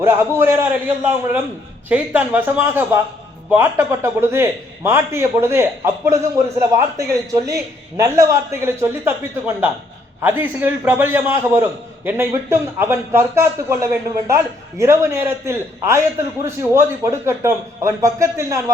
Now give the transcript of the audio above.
ஒரு அபூ ஹுரைரா ரலியல்லாஹு அன்ஹுவிடம் ஷைத்தான் வசமாக வாட்டப்பட்ட பொழுது, மாட்டிய பொழுது, அப்பொழுதும் ஒரு சில வார்த்தைகளை சொல்லி, நல்ல வார்த்தைகளை சொல்லி தப்பித்துக் கொண்டான். ஹதீஸ்களில் பிரபல்யமாக வரும். என்னை விட்டும் அவன் தற்காத்துக் கொள்ள வேண்டும் என்றால் இரவு நேரத்தில் ஆயத்துல் குர்சி ஓதி படுக்கட்டும், அவன் பக்கத்தில் நான்.